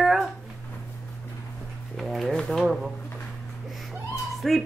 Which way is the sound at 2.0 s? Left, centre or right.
Centre.